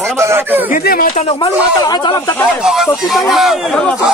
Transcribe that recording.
תגיד לי, מה אתה נורמלי? מה אתה לוחץ עליו את היד? תוציא את היד!